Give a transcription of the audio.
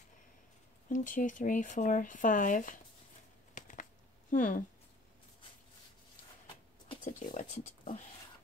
1, 2, 3, 4, 5. What to do, what to do.